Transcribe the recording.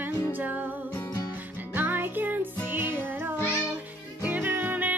Window, and I can see it all. Even